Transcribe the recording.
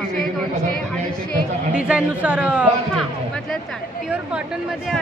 200, 250. डिझाईननुसार. हां, बदलत जाणार. प्युअर कॉटनमध्ये.